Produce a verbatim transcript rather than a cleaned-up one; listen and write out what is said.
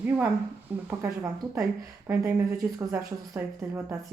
Mówiłam, pokażę Wam tutaj. Pamiętajmy, że dziecko zawsze zostaje w tej rotacji.